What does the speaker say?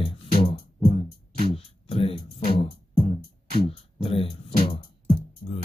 4, 1, 2, 3, 4, 1, 2, 3, 4. Good.